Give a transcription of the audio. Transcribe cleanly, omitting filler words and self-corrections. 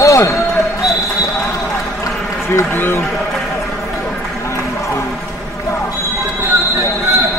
1, 2 blue, 9, 2.